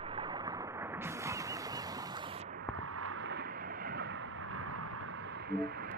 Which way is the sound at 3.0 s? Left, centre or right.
Right.